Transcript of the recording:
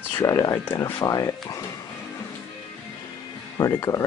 Let's try to identify it. Where'd it go?